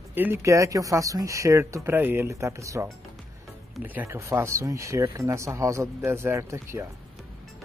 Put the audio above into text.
Ele quer que eu faça um enxerto pra ele, tá, pessoal? Ele quer que eu faça um enxerto nessa rosa do deserto aqui, ó.